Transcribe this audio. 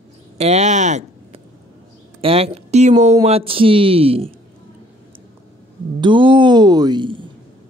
এক, একটি মৌমাছি। দুই।